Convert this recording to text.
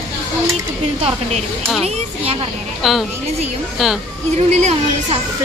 നമ്മൾ ഈ കുപ്പി തുറക്കേണ്ടി വരും. എങ്ങനെ ഞാൻ പറഞ്ഞുതരാം. എങ്ങനെ ചെയ്യും? ഇതിനുള്ളിൽ നമ്മൾ.